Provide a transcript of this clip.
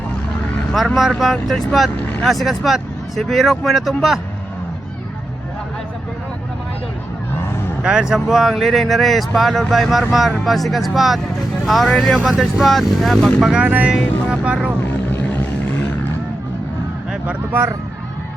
Marmar pang third spot, second spot. Si Birok mo natumba. Kyle Sambuang leading the race, followed by Marmar pang second spot. Aurelio pang third spot. Pagpaganay mga paro. Ay, bar to bar.